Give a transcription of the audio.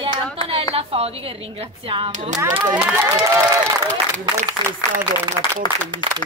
Antonella Foti, che ringraziamo. Il vostro è stato un apporto indispensabile.